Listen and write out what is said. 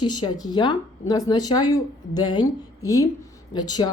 Очищать я назначаю день і час.